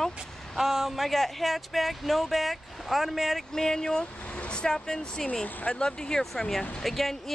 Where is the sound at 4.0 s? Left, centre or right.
Left.